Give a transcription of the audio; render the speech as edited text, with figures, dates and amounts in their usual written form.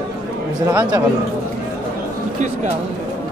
O'zini qancha qildi? 200 kam.